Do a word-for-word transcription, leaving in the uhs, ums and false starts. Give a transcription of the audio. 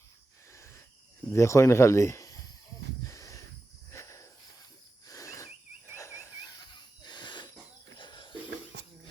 দেখুন খালি।